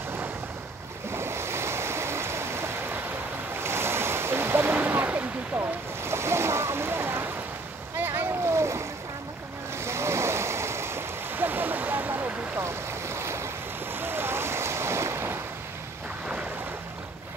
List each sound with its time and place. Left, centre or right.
1.1 s stream: right
3.6 s waves: right
8.0 s splash: right
9.8 s stream: right
13.9 s waves: right